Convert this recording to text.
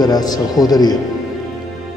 ಸಹೋದರಿಯರು.